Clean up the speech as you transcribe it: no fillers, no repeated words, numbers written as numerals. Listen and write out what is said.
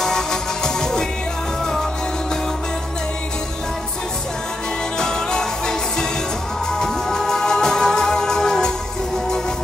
We are all illuminated, lights are shining on our faces.